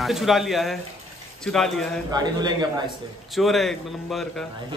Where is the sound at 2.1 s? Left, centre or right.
Centre.